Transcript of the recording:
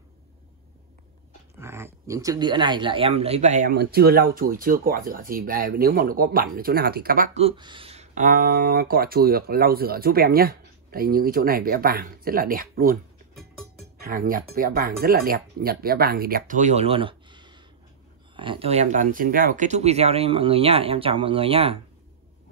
Đấy, những chiếc đĩa này là em lấy về em còn chưa lau chùi, chưa cọ rửa gì về, nếu mà nó có bẩn ở chỗ nào thì các bác cứ cọ chùi hoặc lau rửa giúp em nhé. Đây, những cái chỗ này vẽ vàng rất là đẹp luôn. Hàng Nhật vẽ vàng rất là đẹp, Nhật vẽ vàng thì đẹp thôi rồi luôn rồi. Đấy, thôi em Toàn xin phép kết thúc video đây mọi người nhá. Em chào mọi người nhá.